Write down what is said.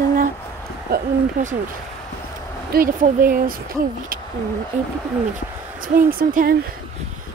Than that. But we're posting 3 to 4 videos per week in April, in like spring sometime.